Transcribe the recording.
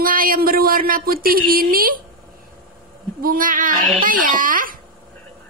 Bunga yang berwarna putih ini bunga apa ya?